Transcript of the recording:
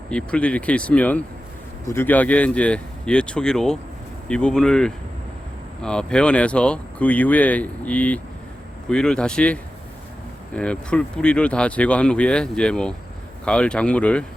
이 풀들이 이렇게 있으면 부득이하게 이제 예초기로 이 부분을 베어내서 그 이후에 이 부위를 다시 풀 뿌리를 다 제거한 후에 이제 뭐 가을 작물을